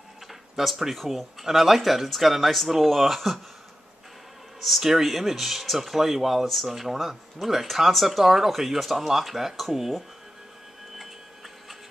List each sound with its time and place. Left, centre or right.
0.3 s a sound: centre
0.8 s speech: centre
4.6 s speech: centre
6.4 s speech: centre